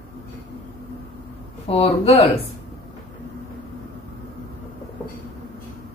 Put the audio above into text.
For girls.